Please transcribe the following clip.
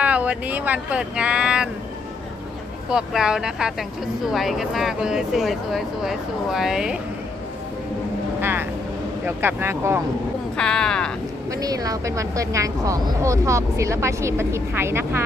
วันนี้วันเปิดงาน พวกเรานะคะ แต่งชุดสวยกันมากเลย สวยสวยสวยสวย อ่ะ เดี๋ยวกลับหน้ากล้องคุ้มค่ะ วันนี้เราเป็นวันเปิดงานของโอท็อปศิลปาชีพประเทศไทยนะคะ